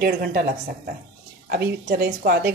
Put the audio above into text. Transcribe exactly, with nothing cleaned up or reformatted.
डेढ़ घंटा लग सकता है। अभी चलें इसको आधे।